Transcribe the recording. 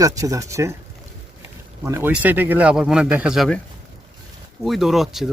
যাচ্ছে যাচ্ছে, মানে ওই সাইডে গেলে আবার মনে হয় দেখা যাবে। ওই দৌড়াচ্ছে।